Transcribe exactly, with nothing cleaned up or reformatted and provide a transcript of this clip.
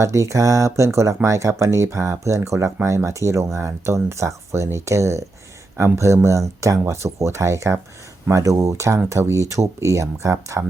วัสดีครับเพื่อนคนรักไม้ครับวันนี้พาเพื่อนคนรักไม้มาที่โรงงานต้นสักเฟอร์นิเจอร์ อำเภอเมืองจังหวัดสุโขทัยครับ มาดูช่างทวีทูบเอี่ยมครับทำ